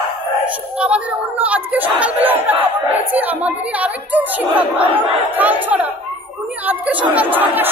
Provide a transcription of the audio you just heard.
আমাদের অন্য আজকে সকালবেলা আমরা খবর পেয়েছি আমাদেরই আরেকজন শিক্ষক খালছড়া, উনি আজকে সকাল 6টার।